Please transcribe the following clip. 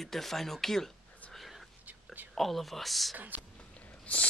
The final kill? All of us.